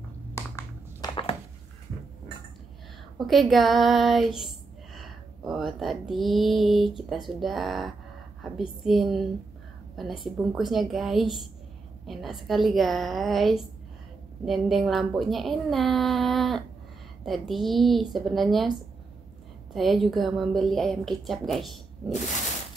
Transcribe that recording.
Oke guys, oh tadi kita sudah habisin nasi bungkusnya guys. Enak sekali guys. Dendeng lamboknya enak. Tadi sebenarnya saya juga membeli ayam kecap guys. Ini dia.